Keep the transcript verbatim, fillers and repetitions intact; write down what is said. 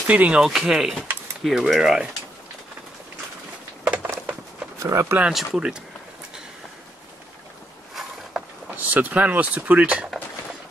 Fitting okay here where I where I plan to put it. So the plan was to put it.